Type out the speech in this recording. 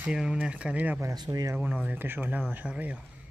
Hicieron una escalera para subir a alguno de aquellos lados allá arriba.